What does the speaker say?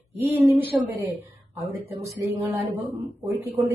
ഈ നിമിഷം വരെ അവിടുത്തെ മുസ്ലിങ്ങൾ അനുഭവം ഒഴുക്കിക്കൊണ്ട്.